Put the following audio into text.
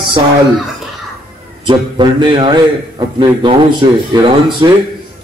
साल जब पढ़ने आए अपने गांव से, ईरान से,